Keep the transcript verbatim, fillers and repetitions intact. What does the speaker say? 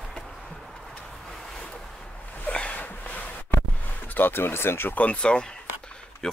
Starting with the central console, you'll